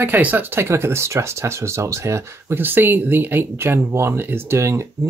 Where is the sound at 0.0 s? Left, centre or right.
Right.